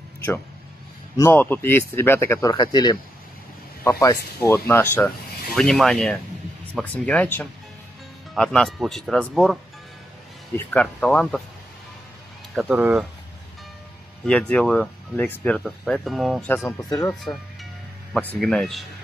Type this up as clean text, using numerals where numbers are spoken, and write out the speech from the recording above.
Че? Но тут есть ребята, которые хотели попасть под наше внимание с Максимом Геннадьевичем, от нас получить разбор их карт талантов, которую я делаю для экспертов. Поэтому сейчас он пострижется, Максим Геннадьевич.